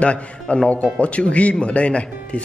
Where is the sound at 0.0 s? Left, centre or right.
Left.